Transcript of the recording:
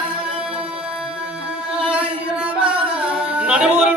నడువురు.